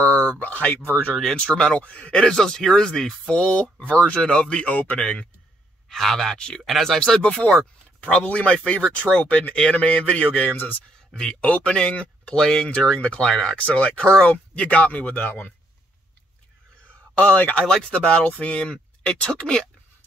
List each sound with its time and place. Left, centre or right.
0.0 s a sound: left
0.9 s speech: centre
5.9 s speech: centre
8.0 s speech: left
11.1 s speech: centre
13.9 s speech: centre; by 15.5 s left
17.1 s speech: left